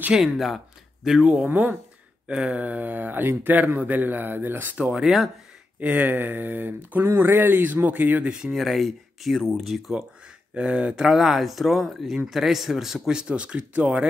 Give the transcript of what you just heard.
Vicenda dell'uomo all'interno della storia, con un realismo che io definirei chirurgico. Tra l'altro, l'interesse verso questo scrittore